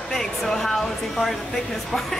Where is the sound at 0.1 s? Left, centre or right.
Centre.